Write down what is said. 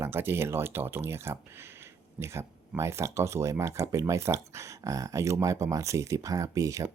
หลังก็จะเห็นรอยต่อตรงนี้ครับ นี่ครับไม้สักก็สวยมากครับ เป็นไม้สักอายุไม้ประมาณ 45 ปีครับ